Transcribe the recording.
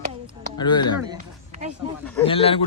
അടിപൊളിയല്ലേ? ഇനി എല്ലാരും.